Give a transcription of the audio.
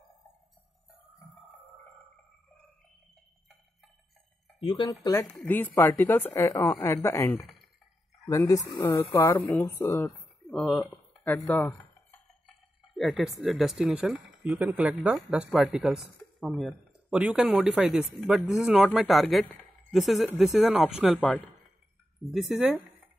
You can collect these particles at the end when this car moves at its destination. You can collect the dust particles from here, or you can modify this, but this is not my target. This is an optional part. This is a